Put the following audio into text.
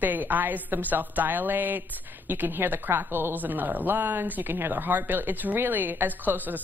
The eyes themselves dilate. You can hear the crackles in their lungs. You can hear their heartbeat. It's really as close as